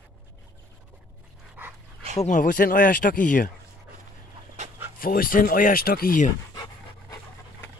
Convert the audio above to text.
Guck mal, wo ist denn euer Stocki hier? Wo ist denn euer Stocki hier?